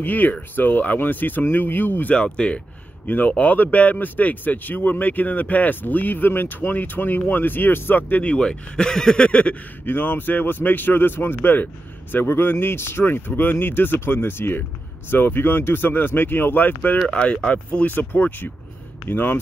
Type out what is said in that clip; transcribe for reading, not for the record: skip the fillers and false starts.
Year. So I want to see some new yous out there. You know, all the bad mistakes that you were making in the past, leave them in 2021. This year sucked anyway. You know what I'm saying? Let's make sure this one's better. So we're going to need strength. We're going to need discipline this year. So if you're going to do something that's making your life better, I fully support you. You know what I'm